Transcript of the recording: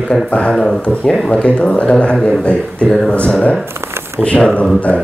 Pahala untuknya, maka itu adalah hal yang baik, tidak ada masalah, insyaallah taala.